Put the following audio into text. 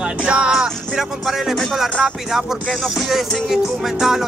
Ya, mira, compadre, le meto la rápida porque no fui sin instrumental.